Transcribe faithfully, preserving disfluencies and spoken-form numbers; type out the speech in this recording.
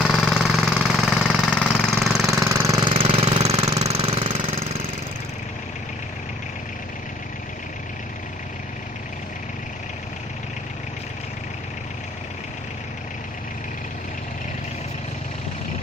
(no speech)